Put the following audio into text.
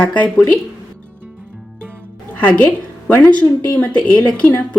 ಜಾಕಾಯಿ ಪುಡಿ, ಹಾಗೆ ಒಣಶುಂಠಿ ಮತ್ತು ಏಲಕ್ಕಿನ.